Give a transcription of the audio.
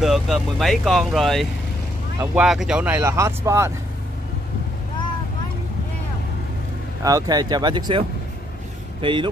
Được mười mấy con rồi. Hôm qua cái chỗ này là hotspot. Ok, chờ ba chút xíu. Thì lúc